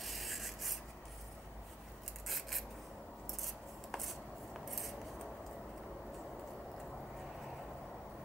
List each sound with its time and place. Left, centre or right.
0.0 s rub: centre
2.2 s filing: centre
3.9 s a sound: centre